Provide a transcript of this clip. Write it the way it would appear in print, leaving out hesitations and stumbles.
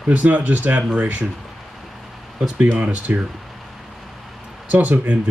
But it's not just admiration. Let's be honest here. It's also envy.